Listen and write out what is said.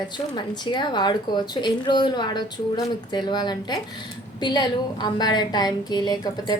మంచిగా వాడుకోవచ్చు. ఎన్ని రోజులు వాడవచ్చు కూడా మీకు తెలియాలంటే పిల్లలు అంబాడే టైంకి లేకపోతే.